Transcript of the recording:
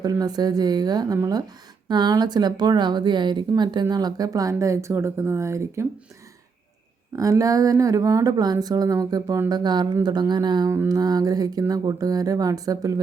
Message ചെയ്യുക. നമ്മൾ നാളെ ചിലപ്പോൾ അവധിയായിരിക്കും, മറ്റന്നാളൊക്കെ പ്ലാന്റ് അയച്ചു കൊടുക്കുന്നതായിരിക്കും. അല്ലാതെ തന്നെ ഒരുപാട് പ്ലാന്റ്സുകൾ നമുക്കിപ്പോൾ ഉണ്ട്. ഗാർഡൻ തുടങ്ങാൻ ആഗ്രഹിക്കുന്ന കൂട്ടുകാർ വാട്സാപ്പിൽ.